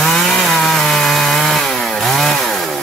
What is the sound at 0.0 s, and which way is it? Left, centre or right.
Wood, centre.